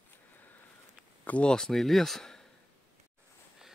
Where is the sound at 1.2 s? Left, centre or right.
Left.